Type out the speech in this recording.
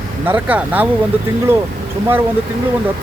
ನರಕ. ನಾವು ಒಂದು ತಿಂಗಳು, ಸುಮಾರು ಒಂದು ತಿಂಗಳು ಒಂದು 10.